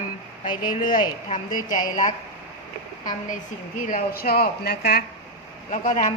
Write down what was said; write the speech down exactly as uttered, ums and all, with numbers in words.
ไปเรื่อยๆทำด้วยใจรัก ทำในสิ่งที่เราชอบนะคะ เราก็ทำ